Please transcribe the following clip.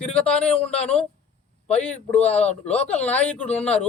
తిరుగుతానే ఉన్నాను. పై ఇప్పుడు లోకల్ నాయకుడు ఉన్నారు.